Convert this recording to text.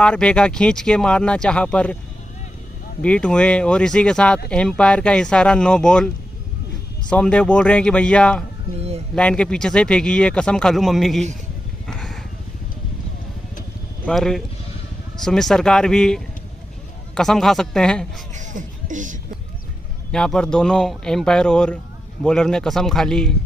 बाहर फेंका, खींच के मारना चाहा पर बीट हुए। और इसी के साथ एम्पायर का इशारा नो बॉल। सोमदेव बोल रहे हैं कि भैया लाइन के पीछे से फेंकी है, कसम खा लूँ मम्मी की। पर सुमित सरकार भी कसम खा सकते हैं। यहाँ पर दोनों एम्पायर और बॉलर ने कसम खा ली।